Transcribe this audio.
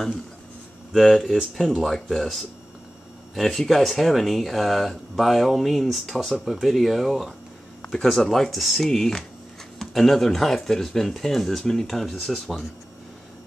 That is pinned like this. And if you guys have any, by all means toss up a video, because I'd like to see another knife that has been pinned as many times as this one.